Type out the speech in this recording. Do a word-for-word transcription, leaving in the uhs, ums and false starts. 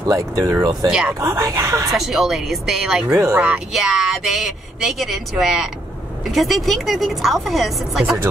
Like they're the real thing. Yeah. Like, oh my god. Especially old ladies. They like really? Cry. Yeah, they they get into it because they think they think it's Alpha-Hist. It's like